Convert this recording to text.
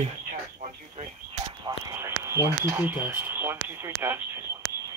Test, 1, 2, 3. 1, 2, 3, test. 1, 2, 3, test.